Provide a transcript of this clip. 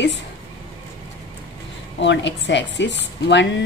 On x-axis 1.